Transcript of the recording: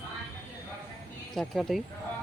చక్కటి.